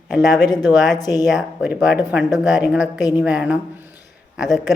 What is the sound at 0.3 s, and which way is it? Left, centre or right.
Speech, centre.